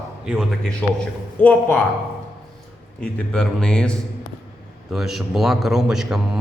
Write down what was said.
І отакий шовчик. Опа! І тепер вниз. То щоб була коробочка.